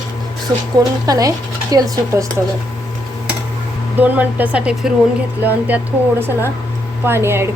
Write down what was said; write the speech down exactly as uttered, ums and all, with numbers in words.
सुकून का नाही तेल सुटसतं. दोन मिनटासाठी फिरवून घेतलं आणि त्यात थोडंसं ना पाणी ॲड.